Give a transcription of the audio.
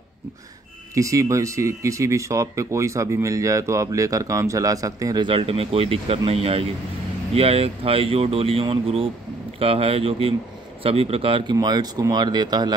किसी भी शॉप पे कोई सा भी मिल जाए तो आप लेकर काम चला सकते हैं, रिजल्ट में कोई दिक्कत नहीं आएगी। यह एक थाइजोडोलियन ग्रुप का है जो कि सभी प्रकार की माइट्स को मार देता है।